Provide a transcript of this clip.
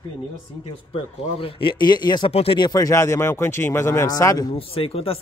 Pneus, sim, tem os Super Cobra. E essa ponteirinha forjada é mais um cantinho, mais ou menos, sabe? Não sei quantas.